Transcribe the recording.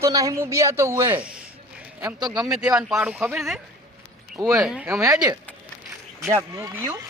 તો નહીં હું બિયા તો ઉએ એમ તો ગમે તેવાને પાડું, ખબર છે? ઉએ એમ હેડ લે, હું બીયું.